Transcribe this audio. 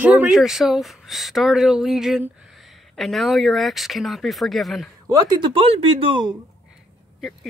Cloned yourself, started a legion, and now your acts cannot be forgiven. What did Bulby do?